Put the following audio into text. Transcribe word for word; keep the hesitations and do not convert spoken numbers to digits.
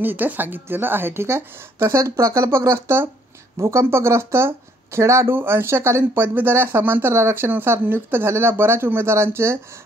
इथे सांगितलेलं आहे. ठीक आहे. तसेच प्रकल्पग्रस्त, भूकंपग्रस्त, खेळाडू, अंशकालीन पदवीधर या समांतर आरक्षणानुसार नियुक्त झालेल्या बऱ्याच उमेदवारांचे.